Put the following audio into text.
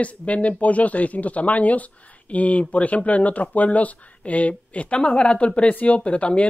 Venden pollos de distintos tamaños y, por ejemplo, en otros pueblos está más barato el precio, pero también.